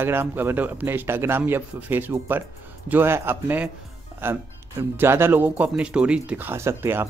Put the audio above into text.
मतलब अपने इंस्टाग्राम या फेसबुक पर जो है अपने ज़्यादा लोगों को अपनी स्टोरी दिखा सकते हैं आप।